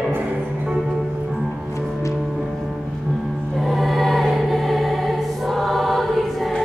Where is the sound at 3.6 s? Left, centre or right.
Centre.